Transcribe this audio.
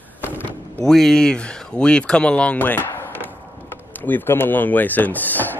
We've come a long way. We've come a long way since.